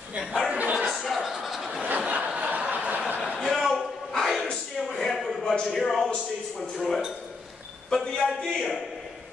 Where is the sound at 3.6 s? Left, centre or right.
Centre.